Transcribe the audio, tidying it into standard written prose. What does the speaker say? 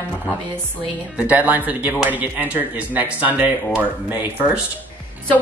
Obviously. The deadline for the giveaway to get entered is next Sunday or May 1st. So